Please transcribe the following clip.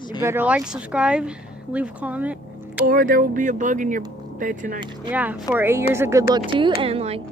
You better like, subscribe, leave a comment. Or there will be a bug in your bed tonight. Yeah, for 8 years of good luck to you, and like.